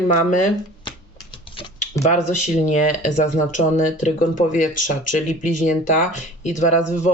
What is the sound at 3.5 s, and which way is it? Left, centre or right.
Speech, left.